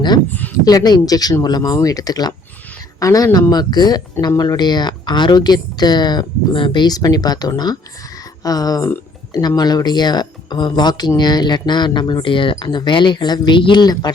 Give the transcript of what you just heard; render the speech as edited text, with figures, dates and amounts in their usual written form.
இல்லாட்டினா இன்ஜெக்ஷன் மூலமாகவும் எடுத்துக்கலாம். ஆனால் நமக்கு நம்மளுடைய ஆரோக்கியத்தை பேஸ் பண்ணி பார்த்தோன்னா, நம்மளுடைய வாக்கிங்கு இல்லாட்டினா நம்மளுடைய அந்த வேலைகளை வெயிலில்.